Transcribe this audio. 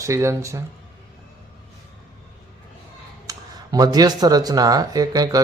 Oxygen છે. મધ્યસ્થ રચના એ કંઈક.